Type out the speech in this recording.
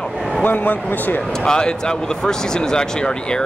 When can we see it? Well, the first season is actually already aired.